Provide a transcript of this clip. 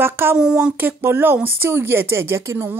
Kámú, wọn ń ké pọ̀ lọ́hùn, still yet ẹ̀ jẹ́ kínú wọn.